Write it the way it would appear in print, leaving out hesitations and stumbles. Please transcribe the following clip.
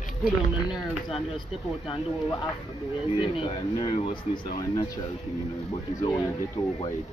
Put down the nerves and just step out and do what we have to do, you see me? Yeah, nervousness is a natural thing, you know, but it's how you get over it.